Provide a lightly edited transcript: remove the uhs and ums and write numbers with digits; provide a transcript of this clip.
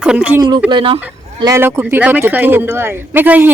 คนคิงลุกเลยเนาะแล้วคุณพี่ก็ แล้วไม่เคย จุดธูป เห็นด้วย ไม่เคยเห็น